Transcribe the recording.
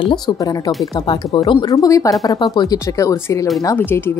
சூப்பரான டாபிக் தான் பார்க்க போறோம். ரொம்பவே பரபரப்பா போய்கிட்டு இருக்க ஒரு சீரியல் அப்படின்னா விஜய் டிவி.